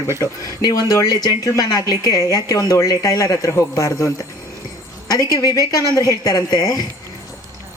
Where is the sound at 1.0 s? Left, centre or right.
Left.